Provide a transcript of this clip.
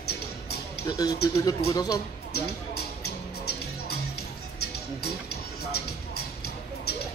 Yo tou ret ansanm?